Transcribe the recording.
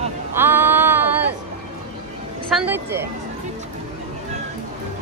あー、サンドイッチ。